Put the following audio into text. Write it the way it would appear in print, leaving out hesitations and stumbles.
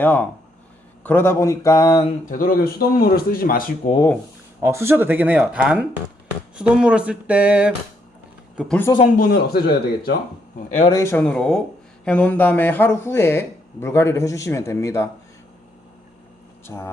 그러다 보니까 되도록이면 수돗물을 쓰지 마시고 쓰셔도 되긴 해요. 단 수돗물을 쓸 때 그 불소 성분을 없애줘야 되겠죠. Aeration으로 해놓은 다음에 하루 후에 물갈이를 해주시면 됩니다. 자.